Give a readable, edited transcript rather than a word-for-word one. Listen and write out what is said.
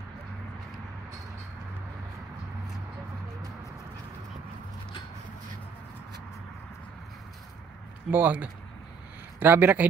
Buwag. Grabe ra kay.